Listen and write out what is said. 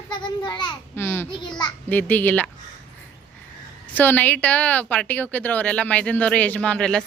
ದಿದ್ದಿಗಿಲ್ಲ. So night ಪಾರ್ಟಿಗೆ ಹೋಗಿದ್ರು ಅವರೆಲ್ಲ, ಮೈದಿಂದವರು ಯಜಮಾನ್ರೆಲ್ಲ.